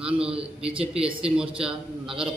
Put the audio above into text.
ನಾನು BJP SC Morcha ನಗರ.